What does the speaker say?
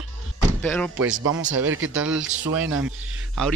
Pero pues vamos a ver qué tal suenan.